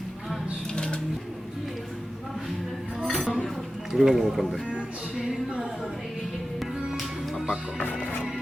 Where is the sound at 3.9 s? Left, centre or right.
Centre.